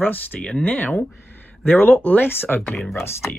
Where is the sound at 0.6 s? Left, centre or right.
Left.